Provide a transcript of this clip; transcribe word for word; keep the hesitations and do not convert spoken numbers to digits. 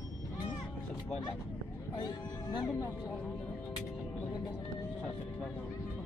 Hmm? Sa Buwan. Ay, nandun na ako sa Mindanao. Maganda sa Sa Surigao.